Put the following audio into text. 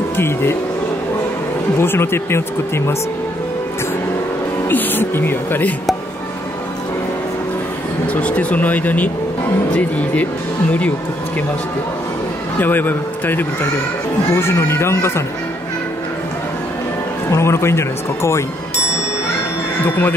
キーで帽子のてっぺんを作っています。意味わかれん。そしてその間にゼリーで海苔をくっつけまして、やばいやばいやばい、垂れてくる垂れてくる。帽子の2段重ね。なかなかいいんじゃないですか。かわいい。どこまで。